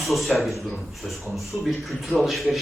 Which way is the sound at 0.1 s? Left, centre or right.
Centre.